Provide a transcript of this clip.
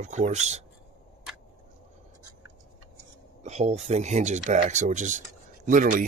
Of course, the whole thing hinges back, so it just literally